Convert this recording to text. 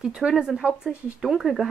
Die Töne sind hauptsächlich dunkel gehalten.